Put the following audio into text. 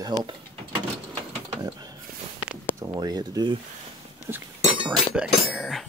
Help. Yep. That's all you had to do. Let's get right back in there.